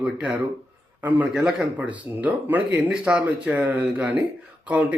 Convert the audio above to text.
కొట్టారు అని మనకి ఎలా కనపడుతుందో, మనకి ఎన్ని స్టార్లు వచ్చాయని కానీ కౌంటింగ్.